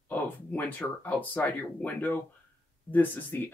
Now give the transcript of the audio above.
of winter outside your window, this is the